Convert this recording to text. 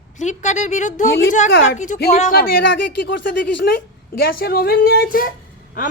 ফ্লিপকার্টের বিরুদ্ধেও কিছু একটা কিছু করা হবে। ফ্লিপকার্ট এর আগে কি করছে দেখিস নাই? গ্যাসের ওভেন নিয়ে আছে।